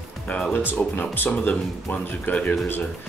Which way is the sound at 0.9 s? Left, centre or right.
Left.